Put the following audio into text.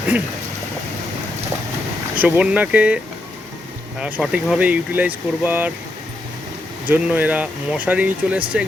So বন্যাকে সঠিকভাবে utilise করবার জন্য এরা মশারি নিয়ে চলে এসছে।